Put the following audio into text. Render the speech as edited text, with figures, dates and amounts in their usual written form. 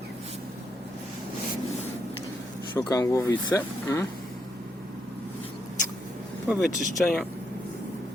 Szukam głowicy. Po wyczyszczeniu.